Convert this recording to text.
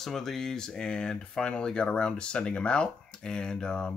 Some of these and finally got around to sending them out, and